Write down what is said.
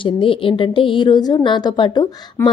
ఏంటంటే ఈరోజు నాతో పాటు మా